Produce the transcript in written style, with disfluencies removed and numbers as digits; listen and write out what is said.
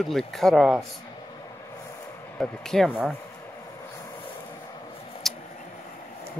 Cut off by the camera.